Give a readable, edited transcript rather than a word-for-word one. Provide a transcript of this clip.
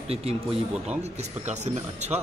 अपनी टीम को ये बोल रहा हूँ कि किस प्रकार से मैं अच्छा।